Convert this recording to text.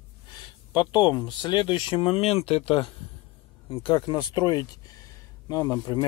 Потом, следующий момент, это как настроить, ну, например,